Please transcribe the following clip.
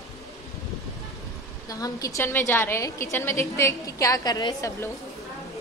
तो हम किचन में जा रहे हैं, किचन में देखते हैं कि क्या कर रहे हैं सब लोग।